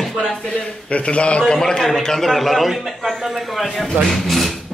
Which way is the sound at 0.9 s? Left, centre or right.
Left.